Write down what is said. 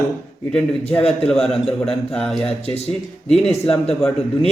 ఇటువంటి విద్యావేత్తలు వారు అందరూ కూడా తయారు చేసి దీని ఇస్లాంతో పాటు.